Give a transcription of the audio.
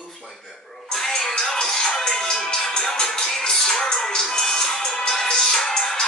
Like that, bro. I ain't never heard of you. Lamborghini swerve you. Hop up out the truck.